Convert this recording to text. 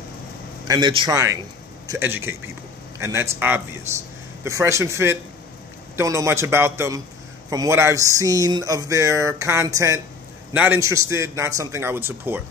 And they're trying to educate people, and that's obvious. The Fresh and Fit, don't know much about them. From what I've seen of their content, not interested, not something I would support.